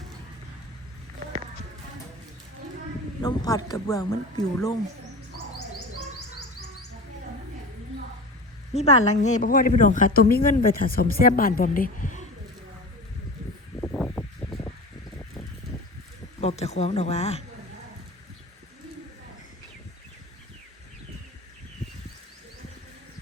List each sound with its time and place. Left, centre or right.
3.2 s speech: centre
8.7 s a woman's voice: centre
13.8 s a sound: centre
16.4 s speech: centre